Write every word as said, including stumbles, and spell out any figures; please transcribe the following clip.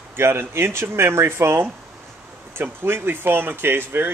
Got an inch of memory foam, completely foam encased, very